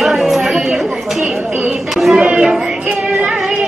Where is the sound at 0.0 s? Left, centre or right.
Centre.